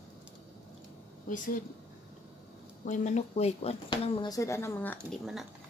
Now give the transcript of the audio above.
Way sud. Way manok, way kuan kanang mga sud ana mga di man na.